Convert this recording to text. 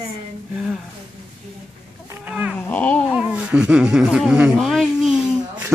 Oh, whiny.